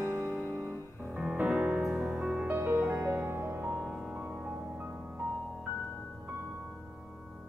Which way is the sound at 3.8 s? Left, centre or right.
Centre.